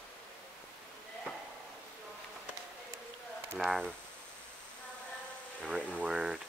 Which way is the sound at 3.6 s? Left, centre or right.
Centre.